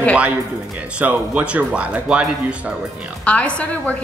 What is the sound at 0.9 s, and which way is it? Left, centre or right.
Speech, centre.